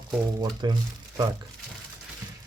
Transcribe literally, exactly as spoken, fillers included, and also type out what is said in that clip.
Розпаковувати. Так.